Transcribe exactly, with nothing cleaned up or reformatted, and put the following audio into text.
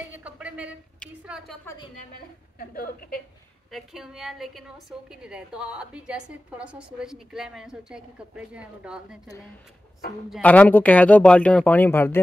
ये कपड़े मेरे तीसरा चौथा दिन है मैंने धो के रखे हुए हैं, लेकिन वो सूख ही नहीं रहे। तो अभी जैसे थोड़ा सा सूरज निकला है, मैंने सोचा है कि कपड़े जो हैं वो डाल दें, चलें सूख जाए। आराम को कह दो बाल्टी में पानी भर दे।